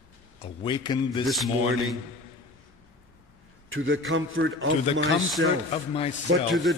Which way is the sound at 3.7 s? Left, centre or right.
Right.